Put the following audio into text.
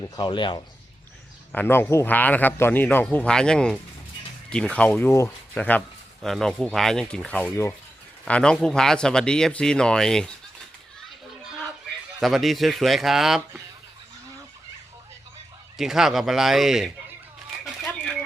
กินข้าวแล้ว น้องผู้ผานะครับ ตอนนี้น้องผู้ผายัง กินข้าวอยู่นะครับน้องผู้ผายังกินข้าวอยู่ น้องผู้ผาสวัสดี FC หน่อย สวัสดีสวยๆครับ กินข้าวกับอะไร กับแคบหมู